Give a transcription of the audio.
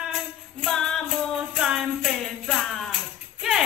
Vamos a empezar. ¿Qué?